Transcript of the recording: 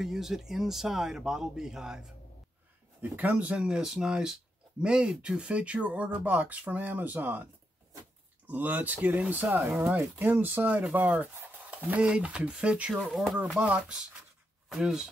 Use it inside a bottle beehive. It comes in this nice made to fit your order box from Amazon. Let's get inside. All right, inside of our made to fit your order box is